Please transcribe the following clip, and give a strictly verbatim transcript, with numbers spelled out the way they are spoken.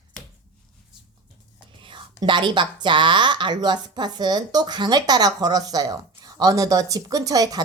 날이 밝자 알루와 스팟은 또 강을 따라 걸었어요. 어느덧 집 근처에.